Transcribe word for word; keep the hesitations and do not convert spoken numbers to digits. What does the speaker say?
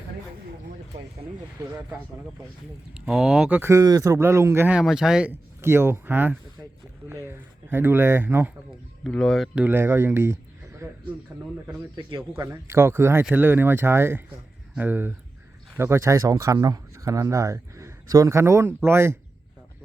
คันนี้ผมก็จะปล่อยคันนี้จะเปิดกลางก่อนแล้วก็ปล่อยคันนี้ อ๋อ ก็คือสรุปแล้วลุงก็ให้เอามาใช้เกี่ยวหา ใช้เกี่ยวดูแล ให้ดูแลเนาะ ครับผม ดูแลดูแลก็ยังดี แล้วก็นู่นคันนู้นคันนู้นจะเกี่ยวคู่กันนะ ก็คือให้เทรลเลอร์นี่มาใช้ ครับ เออ แล้วก็ใช้สองคันเนาะคันนั้นได้ ส่วนคันนู้นปล่อย ครับ